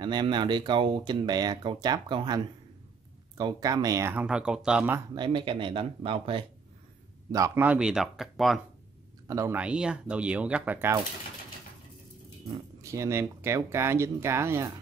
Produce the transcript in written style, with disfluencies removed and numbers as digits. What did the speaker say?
Anh em nào đi câu trên bè, câu cháp, câu hành, câu cá mè, không thôi câu tôm á, lấy mấy cái này đánh bao phê. Đọt nó vì đọt carbon, độ nảy á, độ dịu rất là cao. Khi anh em kéo cá dính cá nha.